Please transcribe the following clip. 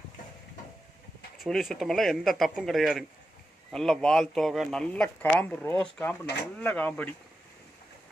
சுழி சுத்தமெல்லாம் எந்த தப்பும் கிடையாதுங்க. நல்ல வால் தோகை, நல்ல காம்பு, ரோஸ் காம்பு, நல்ல காம்படி.